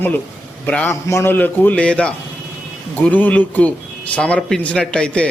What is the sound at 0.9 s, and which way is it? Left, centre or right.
A man's voice, left.